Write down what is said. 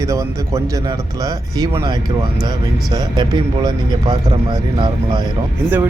இதை வந்து கொஞ்ச நேரத்தில் ஈவன் ஆக்கிடுவாங்க விங்ஸை. எப்பயும் போல் நீங்கள் பார்க்குற மாதிரி நார்மலாயிரும். இந்த.